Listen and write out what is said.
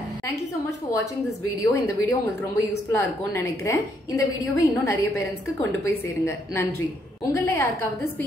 Thank you so much for வாட்சிங் this video. இந்த video உங்களுக்கு ரொம்ப யூஸ்ஃபுல்லாக இருக்கும்னு நினைக்கிறேன். இந்த வீடியோவை இன்னும் நிறைய பேரண்ட்ஸ்க்கு கொண்டு போய் சேருங்க. நன்றி. உங்களில் யாருக்காவது